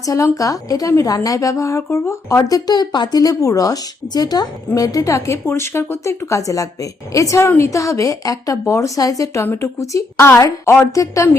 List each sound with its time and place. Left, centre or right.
0.0 s a woman's voice: left